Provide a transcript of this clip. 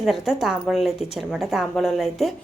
తర్వాత తాంబూలాలు అయితే ఇచ్చారనమాట. తాంబూలాలు అయితే.